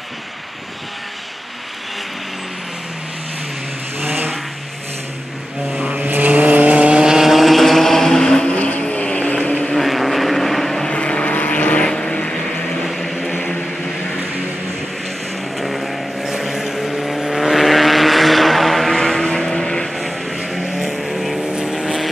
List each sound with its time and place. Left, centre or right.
4.0 s vehicle: right
5.9 s vehicle: right
7.1 s vehicle: centre
8.5 s vehicle: left
9.8 s vehicle: centre
10.9 s vehicle: left
11.9 s vehicle: left
12.8 s vehicle: centre
13.3 s vehicle: left
15.5 s vehicle: centre
18.9 s vehicle: centre
20.0 s vehicle: centre
21.5 s vehicle: centre
21.7 s vehicle: centre